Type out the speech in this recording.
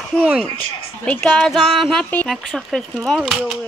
Point. Because I'm happy. Next up is Mario.